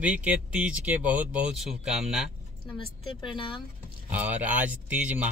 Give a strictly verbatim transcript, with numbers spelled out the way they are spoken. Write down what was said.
सभी के तीज के बहुत बहुत शुभकामना। नमस्ते, प्रणाम। और आज तीज।